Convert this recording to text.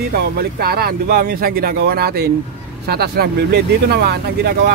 Dito, baliktaran, di ba? Minsan ginagawa natin sa taas ng blade. Dito naman, ang ginagawa